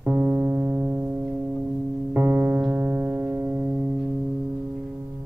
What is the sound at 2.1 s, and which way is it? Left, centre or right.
Music, right.